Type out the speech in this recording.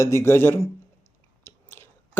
ದಿಗ್ಗಜರು.